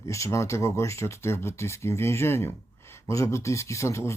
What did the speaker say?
Jeszcze mamy tego gościa tutaj w brytyjskim więzieniu. Może brytyjski sąd